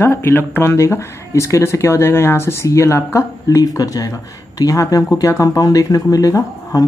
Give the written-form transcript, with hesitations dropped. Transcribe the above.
Electron देगा। इसके वजह से क्या हो जाएगा, यहाँ से Cl आपका लीव कर जाएगा। तो यहाँ पे हमको क्या कंपाउंड देखने को मिलेगा, हम।